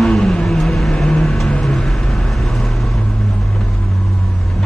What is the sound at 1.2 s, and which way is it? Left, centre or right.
Vehicle, centre.